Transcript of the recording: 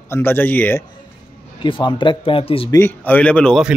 अंदाज़ा ये है कि फार्मट्रैक 35 भी अवेलेबल होगा।